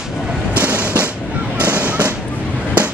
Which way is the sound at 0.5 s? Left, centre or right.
Right.